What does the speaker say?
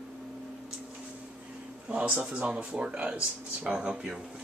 Well, stuff is on the floor, guys. I'll help you.